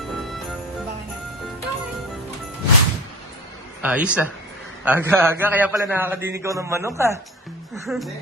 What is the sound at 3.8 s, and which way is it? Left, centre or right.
A man's voice, centre.